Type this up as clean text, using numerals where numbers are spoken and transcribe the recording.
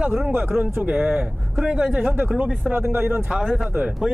그러는 거야, 그런 쪽에. 그러니까 이제 현대 글로비스라든가 이런 자회사들,